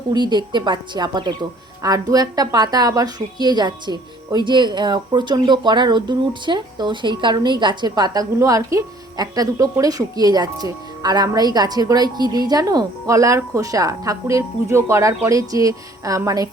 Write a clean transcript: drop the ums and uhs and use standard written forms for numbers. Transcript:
কুড়ি দেখতে পাচ্ছি আপাতত, আর দু একটা পাতা আবার শুকিয়ে যাচ্ছে। ওই যে প্রচণ্ড কড়া রোদ্দুর উঠছে, তো সেই কারণেই গাছের পাতাগুলো আর কি একটা দুটো করে শুকিয়ে যাচ্ছে। আর আমরা এই গাছের গোড়ায় কী দিই জানো? কলার খোসা। ঠাকুরের পুজো করার পরে যে মানে।